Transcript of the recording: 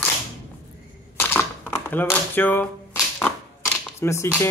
Hello बच्चों, इसमें सीखेंगे।